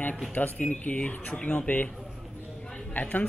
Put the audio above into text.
हैं कुछ 10 दिन की छुट्टियों पे एथेंस।